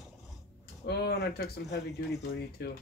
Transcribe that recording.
Oh, and I took some heavy duty booty too.